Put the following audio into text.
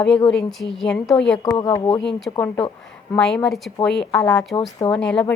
కావ్య గురించి ఎంతో ఎక్కువగా ఊహించుకుంటూ మైమరిచిపోయి అలా చూస్తూ నిలబడి.